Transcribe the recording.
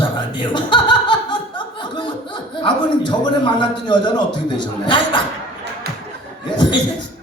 사람이요. 그럼 아버님 저번에 만났던 여자는 어떻게 되셨나요? 야 이봐. 예?